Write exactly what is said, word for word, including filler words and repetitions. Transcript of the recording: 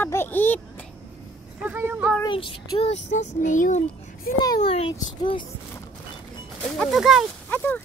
Eat. Saka yung orange juice. Nasaan na yun? Saan na yung orange juice? Ito guys! Ito!